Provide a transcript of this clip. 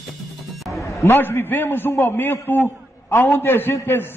Nós vivemos um momento onde a gente